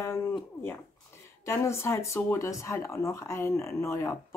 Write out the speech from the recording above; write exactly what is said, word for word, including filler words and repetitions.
Ähm, ja. Dann ist es halt so, dass halt auch noch ein neuer